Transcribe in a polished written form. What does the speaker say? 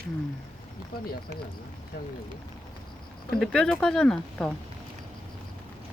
이빨이 약하지 않나? 태양력이? 근데 뾰족하잖아, 더.